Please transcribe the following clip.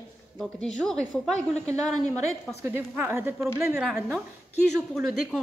Donc 10 jours, il faut pas يقول لك لا راني مريض, parce que des fois هذا ال problème راه عندنا كي يجوا pour le.